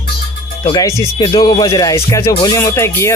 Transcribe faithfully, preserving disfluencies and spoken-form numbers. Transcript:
तो गाइस इस पे दो गो बज रहा है। इसका जो वॉल्यूम होता है गियर।